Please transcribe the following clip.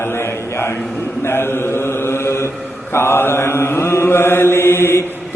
அண்ணல் காலன்வலி.